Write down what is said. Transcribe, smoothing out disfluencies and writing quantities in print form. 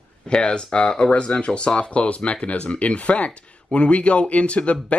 Has a residential soft close mechanism. In fact, when we go into the